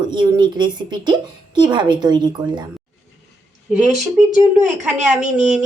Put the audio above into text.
Unique রেসিপিটি কিভাবে তৈরি করলাম। রেসিপির জন্য এখানে আমি নিয়ে